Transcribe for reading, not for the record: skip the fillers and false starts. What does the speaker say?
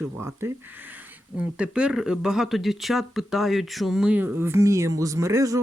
Тепер багато дівчат питають, що ми вміємо з мережу.